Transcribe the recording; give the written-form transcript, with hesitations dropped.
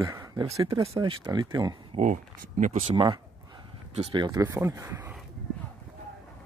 Deve ser interessante, tá? Ali tem um. Vou me aproximar. Preciso pegar o telefone.